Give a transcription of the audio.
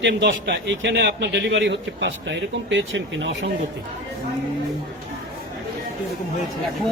Item 10টা, এইখানে আপনার ডেলিভারি হচ্ছে 5টা, এরকম পেয়েছেন কিনা অসঙ্গতি? এরকম হয়েছে।